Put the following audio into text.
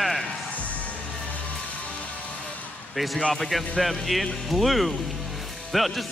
Facing off against them in blue, the